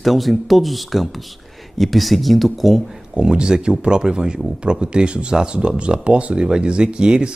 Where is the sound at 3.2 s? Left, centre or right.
Centre.